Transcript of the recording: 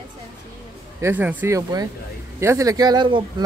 Es sencillo. Es sencillo, pues. Ya si le queda largo.